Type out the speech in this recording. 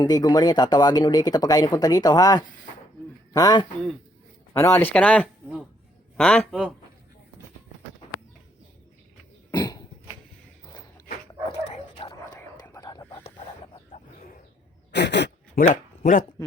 Hindi gumaling, tatawagin ulit kita pagka punta dito, ha? Ha? Ano, alis ka na? Ha? Oh. Mulat, mulat.